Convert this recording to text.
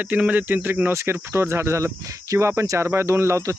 3 म्हणजे 3 त्रिक 9 स्क्वेअर फूटवर झाड झालं, किंवा आपण 4 बाय 2 लावतो.